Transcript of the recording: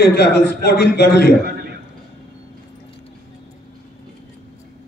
Rifles 14th Battalion.